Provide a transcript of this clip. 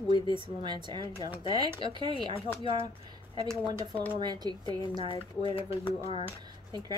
With this Romance Angel deck. Okay, I hope you are having a wonderful romantic day and night wherever you are. Thank you.